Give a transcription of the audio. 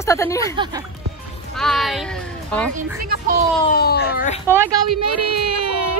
Hi. We're in Singapore. Oh my god, we made it!